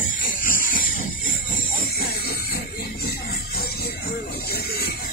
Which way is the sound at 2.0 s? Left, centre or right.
Left.